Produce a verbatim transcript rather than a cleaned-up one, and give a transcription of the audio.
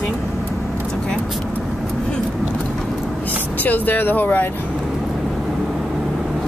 It's okay. He chills there the whole ride.